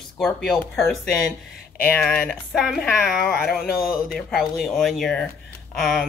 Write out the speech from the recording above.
Scorpio person, and somehow, I don't know, they're probably on your